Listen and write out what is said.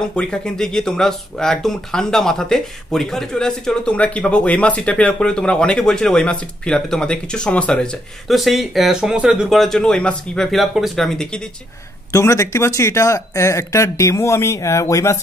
পরীক্ষা কেন্দ্রে গিয়ে তোমরা একদম ঠান্ডা মাথাতে পরীক্ষা চলে আসছি। চলো তোমরা কিভাবে ওএমআর সিটটা ফিল আপ করবে। তোমরা অনেকে বলছিলে OMR sheet feel আপে তোমাদের কিছু সমস্যা রয়েছে, তো সেই সমস্যাটা দূর করার জন্য ওএমআর সিট কিভাবে ফিল আপ করবে সেটা আমি দেখিয়ে দিচ্ছি। তোমরা দেখতে পাচ্ছি এটা একটা ডেমো আমি ওএমআর।